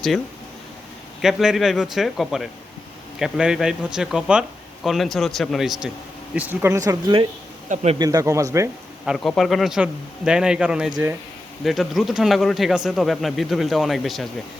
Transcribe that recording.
Still. Capillary pipe হচ্ছে কপারের, capillary pipe হচ্ছে কপার, কন্ডেন্সার হচ্ছে আপনার still. Still condenser দিলে আপনার বিলটা কম আসবে। আর কপার কন্ডেন্সার দেয় না এই কারণে যে এটা দ্রুত ঠান্ডা করবে ঠিক আছে, তবে আপনার বিদ্যুৎ বিলটা অনেক বেশি আসবে।